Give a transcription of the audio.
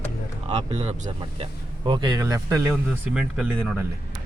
ಆ pillar observe ಮಾಡ್ತೀಯ. Okay, ಈಗ ಲೆಫ್ಟಲ್ಲಿ ಒಂದು ಸಿಮೆಂಟ್ ಕಲ್ಲಿದೆ ನೋಡಲ್ಲಿ.